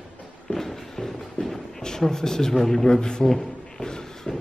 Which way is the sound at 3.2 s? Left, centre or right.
Centre.